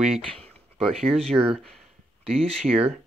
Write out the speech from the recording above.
Week, but here's your, these here.